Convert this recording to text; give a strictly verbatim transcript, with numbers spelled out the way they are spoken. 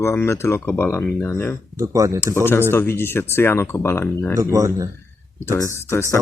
Była metylokobalamina, nie? Dokładnie. Te formy... Bo często widzi się cyjanokobalaminę. Dokładnie. I, i to jest, to jest ta